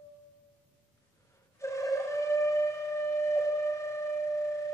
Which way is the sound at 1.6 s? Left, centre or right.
Left.